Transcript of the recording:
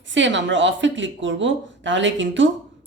same আমরা অফে click করব, তাহলে কিন্তু